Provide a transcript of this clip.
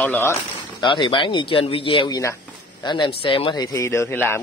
Lửa. Đó thì bán như trên video gì nè. Đó, anh em xem thì được thì làm.